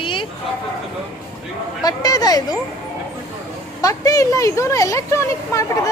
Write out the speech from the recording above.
ಬಟ್ಟೆದ ಇದು? ಬಟ್ಟೆ ಇಲ್ಲ, ಇದು ಎಲೆಕ್ಟ್ರಾನಿಕ್ ಮಾಡ್ಬಿಟ್ಟಿದ್ದಾರೆ.